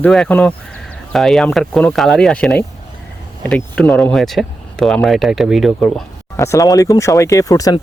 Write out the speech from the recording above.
যদিও এখনও এই আমটার কোনো কালারই আসে নাই, এটা একটু নরম হয়েছে, তো আমরা এটা একটা ভিডিও করব। আসসালামু আলাইকুম সবাইকে, ফ্রুটস অ্যান্ড।